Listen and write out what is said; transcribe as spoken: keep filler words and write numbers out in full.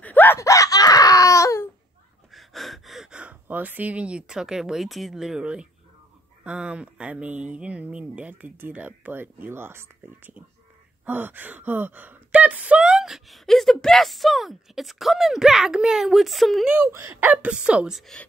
Well, Steven, you took it way too literally. Um, I mean, you didn't mean that to do that, but you lost for your team. Oh, oh, that song is the best song! It's coming back, man, with some new episodes.